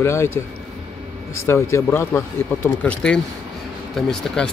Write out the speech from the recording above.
Вставляете, ставите обратно, и потом кронштейн. Там есть такая.